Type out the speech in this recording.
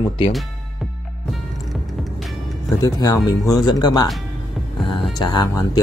Một tiếng. Phần tiếp theo mình hướng dẫn các bạn trả hàng hoàn tiền.